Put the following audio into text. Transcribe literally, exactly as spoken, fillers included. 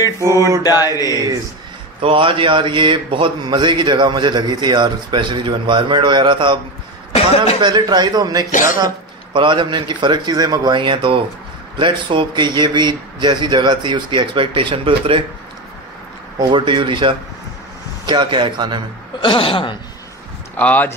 Food diaries. तो आज यार ये बहुत मज़े की जगह मुझे लगी थी यार, स्पेशली जो एनवायरनमेंट वगैरह था। खाना भी पहले ट्राई तो हमने किया था, पर आज हमने इनकी फ़र्क चीज़ें मंगवाई हैं, तो let's hope कि ये भी जैसी जगह थी उसकी एक्सपेक्टेशन पे उतरे। Over to you Lisha, क्या क्या है खाने में? आज?